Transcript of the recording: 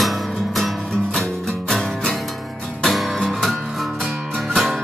(no speech)